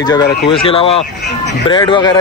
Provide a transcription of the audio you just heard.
जगह रखा हुआ है। इसके अलावा ब्रेड वगैरह।